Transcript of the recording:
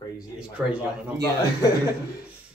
Crazy. He's crazy on and off. Yeah.